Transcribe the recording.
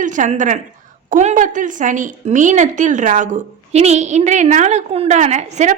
சந்திரன், கும்பத்தில் சனி, மீனத்தில் ராகு. இனி இன்றைய நாளுக்கு உண்டான சிறப்பு.